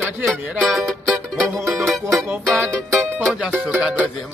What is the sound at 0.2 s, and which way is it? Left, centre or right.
Music, centre.